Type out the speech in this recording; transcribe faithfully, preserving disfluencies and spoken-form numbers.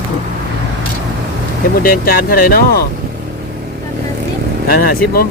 ไข่มดแดงจานเท่าไหร่เนาะ จานห้าสิบ.